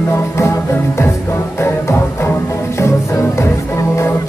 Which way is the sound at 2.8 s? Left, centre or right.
Left.